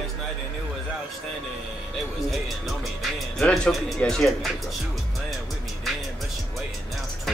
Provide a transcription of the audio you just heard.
Is that a choker? Yeah, she has a choker.